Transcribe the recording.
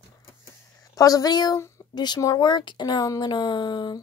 Pause the video, do some more work, and I'm gonna